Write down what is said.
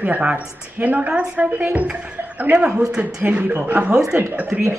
Be about 10 of us, I think. I've never hosted 10 people. I've hosted 3.